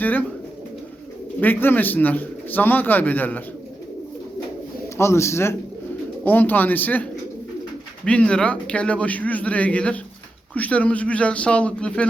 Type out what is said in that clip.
Derim. Beklemesinler. Zaman kaybederler. Alın size 10 tanesi 1000 lira. Kelle başı 100 liraya gelir. Kuşlarımız güzel, sağlıklı, fena.